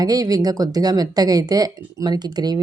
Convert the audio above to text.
అలాగే ఇవి ఇంకా కొద్దిగా మెత్తగా అయితే మనకి గ్రేవీ.